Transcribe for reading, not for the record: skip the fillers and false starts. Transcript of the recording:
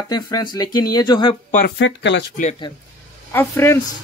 आते हैं फ्रेंड्स, लेकिन ये जो है perfect clutch plate है। अब फ्रेंड्स।